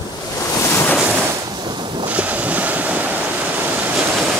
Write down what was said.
(no speech)